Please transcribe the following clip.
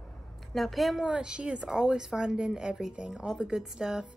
Now Pamela, she is always finding everything, all the good stuff.